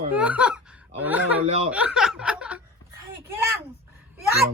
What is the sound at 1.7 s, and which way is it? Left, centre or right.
Snicker, centre.